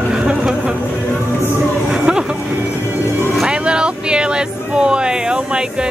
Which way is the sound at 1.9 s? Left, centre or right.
Centre.